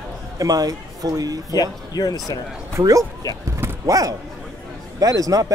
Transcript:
Am I fully four? Yeah, you're in the center. For real? Yeah. Wow. That is not bad.